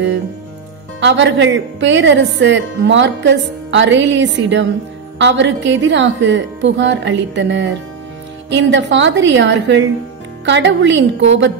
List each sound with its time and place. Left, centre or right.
1.0 s a woman's voice: right